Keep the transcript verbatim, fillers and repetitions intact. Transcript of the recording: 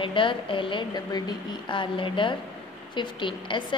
Ladder, L A D D E R, ladder. Fifteen. S.